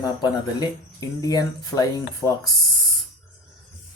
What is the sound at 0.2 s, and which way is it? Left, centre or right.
Speech, centre.